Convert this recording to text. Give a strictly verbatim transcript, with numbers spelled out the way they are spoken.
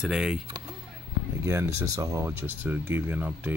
Today. Again, this is a haul just to give you an update.